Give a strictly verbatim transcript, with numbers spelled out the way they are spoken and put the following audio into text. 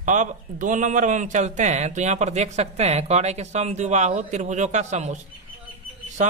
अब दो नंबर में हम चलते हैं तो यहाँ पर देख सकते हैं कह रहा है कि समद्विबाहु त्रिभुजों का समूह।